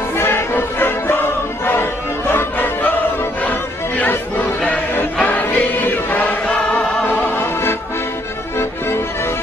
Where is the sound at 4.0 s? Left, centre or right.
Left.